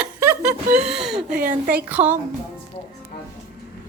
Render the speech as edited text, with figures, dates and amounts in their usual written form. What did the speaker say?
Ayan, take home.